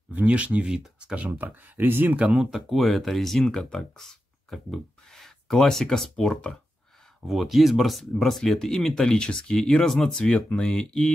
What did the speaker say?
Внешний вид, скажем так. Резинка, ну такое, это резинка, так как бы классика спорта. Вот, есть браслеты и металлические, и разноцветные, и